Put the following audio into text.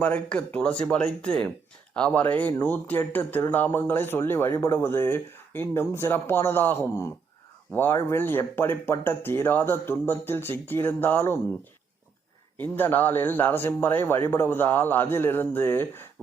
நரசிம்மருக்கு துளசி படைத்து அவரை 108 திருநாமங்களை சொல்லி வழிபடுவது இன்னும் சிறப்பானதாகும். வாழ்வில் எப்படிப்பட்ட தீராத துன்பத்தில் சிக்கியிருந்தாலும் இந்த நாளில் நரசிம்மரை வழிபடுவதால் அதிலிருந்து.